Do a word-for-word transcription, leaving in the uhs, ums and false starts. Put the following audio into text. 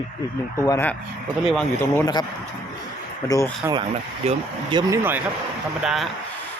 อีกหนึ่งตัวนะฮะโรตารี่วางอยู่ตรงนู้นนะครับ มาดูข้างหลังนะเยิ้มเยิ้มนิดหน่อยครับ ธรรมดาฮะ